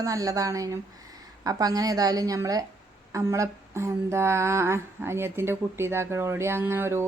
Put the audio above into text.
നല്ലതാണേനും. അപ്പം അങ്ങനെ ഏതായാലും നമ്മളെ എന്താ അനിയത്തിന്റെ കുട്ടി ഇതാക്കണ ഓൾറെഡി അങ്ങനെ ഓരോ.